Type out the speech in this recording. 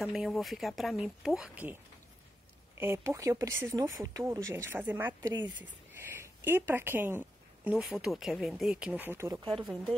Também eu vou ficar pra mim. Por quê? É porque eu preciso no futuro, gente, fazer matrizes. E pra quem no futuro quer vender, que no futuro eu quero vender,